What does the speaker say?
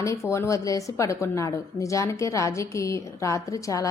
అని ఫోన్ వదిలేసి పడుకున్నాడు. నిజానికి రాజీకి రాత్రి చాలా.